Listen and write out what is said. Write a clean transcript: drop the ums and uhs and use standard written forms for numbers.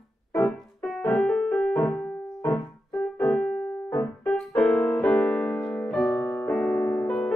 (no speech)